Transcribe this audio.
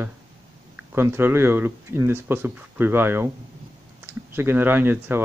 kontrolują lub w inny sposób wpływają, że generalnie cała